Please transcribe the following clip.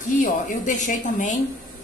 Aqui, ó, eu deixei também.